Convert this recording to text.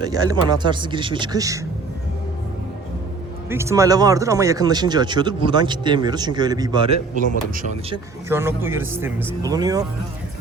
Geldim, anahtarsız giriş ve çıkış. Büyük ihtimalle vardır ama yakınlaşınca açıyordur. Buradan kilitleyemiyoruz çünkü öyle bir ibare bulamadım şu an için. Kör nokta uyarı sistemimiz bulunuyor.